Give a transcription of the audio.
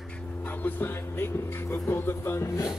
I was lightning before the thunder.